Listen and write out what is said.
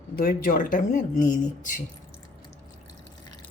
দইয়ের জলটা আমি না নিয়ে নিচ্ছি।